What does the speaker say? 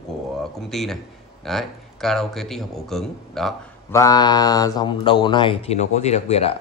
Của công ty này. Đấy, karaoke tích hợp ổ cứng đó. Và dòng đầu này thì nó có gì đặc biệt ạ?